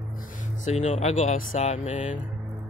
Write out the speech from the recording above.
So, you know, I go outside, man.